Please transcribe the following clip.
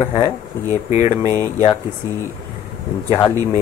है, ये पेड़ में या किसी जाली में।